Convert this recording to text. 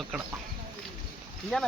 అక్కడ.